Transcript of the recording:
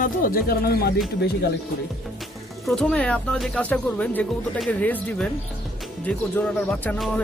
তো যে কারণে আমি মাদি একটু বেশি কালেক্ট করি। প্রথমে আপনারা যে কাজটা করবেন, যে কবুতরটাকে রেস্ট দিবেন, যে জোড়াটার বাচ্চা নেওয়া।